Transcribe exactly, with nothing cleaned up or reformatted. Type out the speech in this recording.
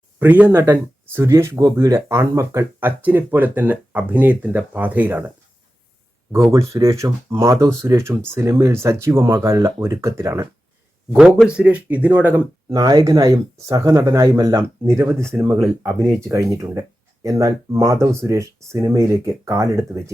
പ്രിയ നടൻ സുരേഷ് ഗോപിയുടെ ആൺമക്കൾ അച്ഛനെപ്പോലെ തന്നെ അഭിനയത്തിന്റെ പാതയിലാണ്. ഗോകുൽ സുരേഷും മാധവ് സുരേഷും സിനിമയിൽ സജീവമാകാനുള്ള ഒരുക്കത്തിലാണ്. ഗോകുൽ സുരേഷ് ഇതിനോടകം നായകനായും സഹനടനായുമെല്ലാം നിരവധി സിനിമകളിൽ അഭിനയിച്ചു കഴിഞ്ഞിട്ടുണ്ട്. എന്നാൽ മാധവ് സുരേഷ് സിനിമയിലേക്ക് കാലെടുത്ത് വെച്ചു.